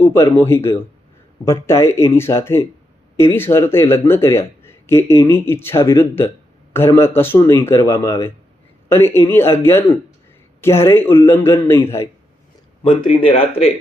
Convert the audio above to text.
ઉપર મોહી ગયો. ભટ્ટાએ એની સાથે એવી શરતે લગ્ન કર્યા કે એની ઈચ્છા વિરુદ્ધ ઘરમાં કશું નહીં કરવામાં આવે અને એની આજ્ઞાનું ક્યારેય ઉલ્લંઘન નહીં થાય. મંત્રીને રાત્રે.